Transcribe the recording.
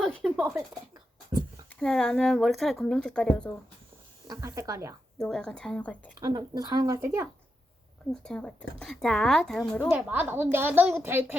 여기 먹을 때. 근데 나는 머리카락 검정 색깔이어서. 나 갈색깔이야. 너 약간 자연 갈색. 아, 나 자연 갈색이야. 그럼 자연 갈색. 자, 다음으로. 기다려봐. 나도 내가 너 이거.